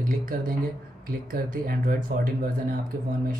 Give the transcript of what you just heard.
Click कर देंगे। Click करते ही एंड्रॉयड 14 वर्जन है आपके फ़ोन में।